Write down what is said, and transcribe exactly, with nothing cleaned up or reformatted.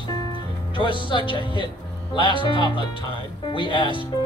'Twas such a hit last potluck time, we asked.